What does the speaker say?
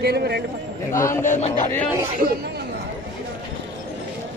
రెండు పక్కల.